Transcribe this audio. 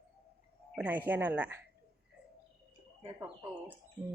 เพิ่นให้แค่นั้นล่ะ แค่สองตัว